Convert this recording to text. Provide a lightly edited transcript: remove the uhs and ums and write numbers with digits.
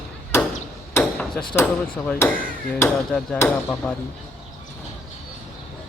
চেষ্টা করবেন সবাই যে যার যার জায়গা বা বাড়ি।